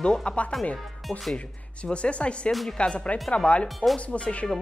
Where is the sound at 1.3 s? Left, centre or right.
Left.